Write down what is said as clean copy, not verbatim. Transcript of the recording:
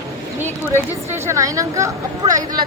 మీకు రిజిస్ట్రేషన్ అయినాక అప్పుడు 5 లక్షలు.